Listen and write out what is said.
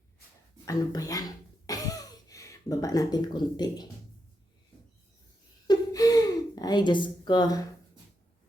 Ano ba yan? Baba natin konti. Ay, Diyos ko.